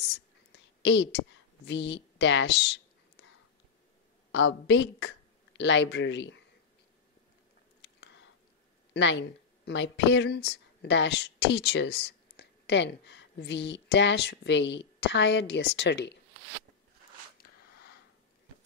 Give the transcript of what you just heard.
8. We dash a big library. 9. My parents dash teachers. 10. We dash very tired yesterday.